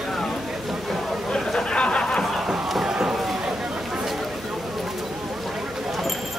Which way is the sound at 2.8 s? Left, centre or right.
Centre.